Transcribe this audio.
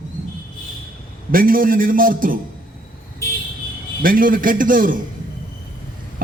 ಬೆಂಗಳೂರಿನ ನಿರ್ಮಾತೃ, ಬೆಂಗಳೂರು ಕಟ್ಟಿದವರು.